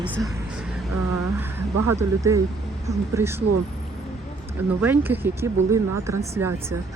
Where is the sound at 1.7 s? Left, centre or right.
Right.